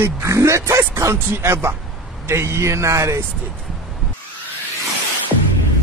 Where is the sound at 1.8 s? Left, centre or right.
Centre.